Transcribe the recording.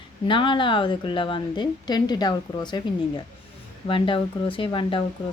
நாலாவதுக்குள்ளே வந்து 2 double crochet பின்னிங்க. 1 double crochet, 1 double crochet.